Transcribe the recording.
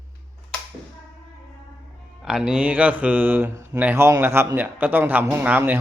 อันนี้ก็คือในห้องนะครับเนี่ยก็ต้องทำห้องน้ำใน